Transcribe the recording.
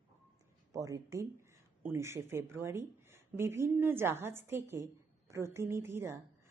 পরের দিন 19শে ফেব্রুয়ারি বিভিন্ন জাহাজ থেকে প্রতিনিধিরা।